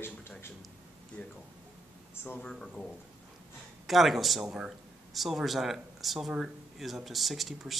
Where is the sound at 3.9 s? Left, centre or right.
Centre.